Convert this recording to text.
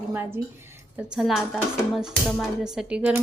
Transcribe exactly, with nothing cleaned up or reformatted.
माझी. तर चला, आता असं मस्त माझ्यासाठी गरम.